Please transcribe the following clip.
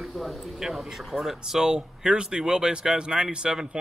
Yeah, I'll just record it. So here's the wheelbase, guys, 97.